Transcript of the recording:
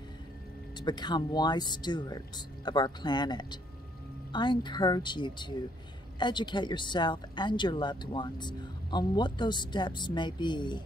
To become wise stewards of our planet. I encourage you to educate yourself and your loved ones on what those steps may be.